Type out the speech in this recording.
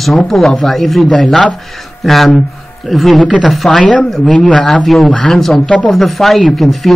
Example of everyday love. If we look at a fire, when you have your hands on top of the fire, you can feel